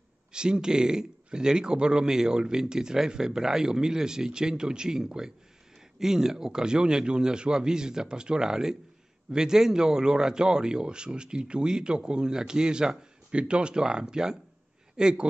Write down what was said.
Sinché Federico Borromeo, il 23 febbraio 1605, in occasione di una sua visita pastorale, vedendo l'oratorio sostituito con una chiesa piuttosto ampia e con